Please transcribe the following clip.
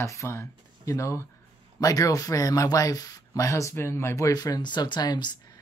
Have fun, you know? My girlfriend, my wife, my husband, my boyfriend, sometimes.